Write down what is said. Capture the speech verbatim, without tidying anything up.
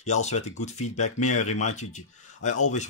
He also had a good feedback. May I remind you, I always